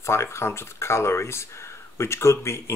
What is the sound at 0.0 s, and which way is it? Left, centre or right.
Speech, left.